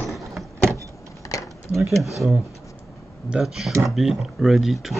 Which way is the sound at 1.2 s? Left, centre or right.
Left.